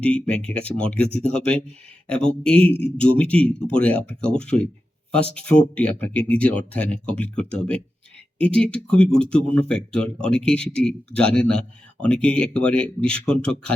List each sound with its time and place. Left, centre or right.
0.0 s speech: centre
2.6 s speech: right
3.2 s speech: centre